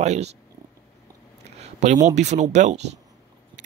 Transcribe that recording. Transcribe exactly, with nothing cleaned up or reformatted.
fighters. But it won't be for no belts.